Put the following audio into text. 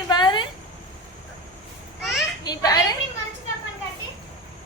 பாரு, நீ பாரு. எப்படி மறைச்சு காப்பான்னு காட்டு.